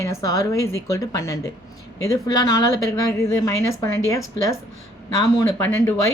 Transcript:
Minus 6y is equal to 12. இது ஃபுல்லாக நாலால் பெருக்கினா இது minus 12x plus 4 3 12y.